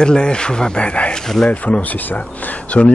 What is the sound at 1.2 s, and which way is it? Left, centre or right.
Speech, centre.